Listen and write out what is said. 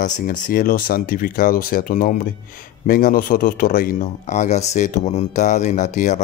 En el cielo, santificado sea tu nombre. Venga a nosotros tu reino, hágase tu voluntad en la tierra.